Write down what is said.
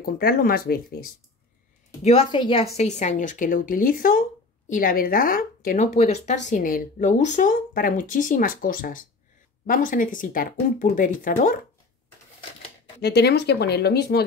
Comprarlo más veces. Yo hace ya 6 años que lo utilizo y la verdad que no puedo estar sin él. Lo uso para muchísimas cosas. Vamos a necesitar un pulverizador. Le tenemos que poner lo mismo.